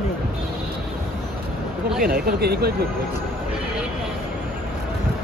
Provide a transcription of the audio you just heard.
रुकिए ना, एक मिनट।